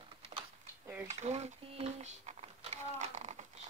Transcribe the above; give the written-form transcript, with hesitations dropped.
There's one piece.